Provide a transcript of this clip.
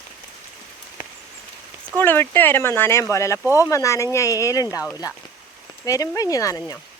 School വിട്ട് വരുമ്പോൾ നനയാൻ പോലെയല്ല, പോകുമ്പോൾ നനഞ്ഞ ഏലുണ്ടാവില്ല, വരുമ്പോൾ ഇനി നനഞ്ഞോ.